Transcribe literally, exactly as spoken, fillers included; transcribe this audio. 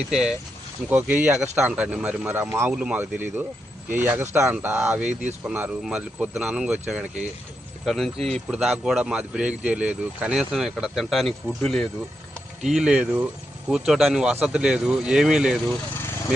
అయితే ఇంకొక వెయ్యి ఎగస్ట్రా అంటండి. మరి మరి ఆ మామూలు మాకు తెలీదు, వెయ్యి ఎగస్ట్రా అంట. ఆ వెయ్యి తీసుకున్నారు. మళ్ళీ పొద్దున అన్నంగా వచ్చాం ఇక్కడికి. ఇక్కడ నుంచి ఇప్పుడు దాకా కూడా మాది బ్రేక్ చేయలేదు. కనీసం ఇక్కడ తినడానికి ఫుడ్ లేదు, టీ లేదు, కూర్చోటానికి వసతి లేదు, ఏమీ లేదు.